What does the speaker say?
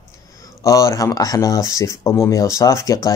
और हम अहनाफ सिर्फ उमूम औसाफ़ के।